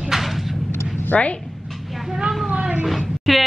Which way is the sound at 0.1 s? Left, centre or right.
Centre.